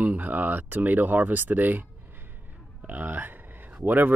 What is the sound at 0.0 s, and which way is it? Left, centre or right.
Speech, right.